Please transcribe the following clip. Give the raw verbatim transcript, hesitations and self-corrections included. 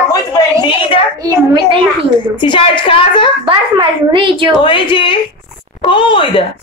Muito bem-vinda. E muito bem-vindo. Se já é de casa, bora para mais um vídeo. Luigi, cuida.